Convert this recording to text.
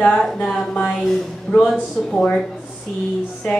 Na may broad support si Sec.